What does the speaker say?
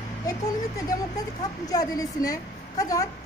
Ekonomik ve demokratik hak mücadelesine kadar.